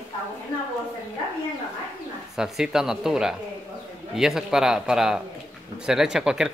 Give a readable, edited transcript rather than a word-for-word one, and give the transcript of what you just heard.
Está buena vos, se mira bien la máquina. Salsita Natura. Y eso es para se le echa cualquier